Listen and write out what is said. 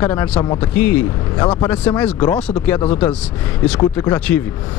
Carenagem dessa moto aqui, ela parece ser mais grossa do que a das outras scooters que eu já tive.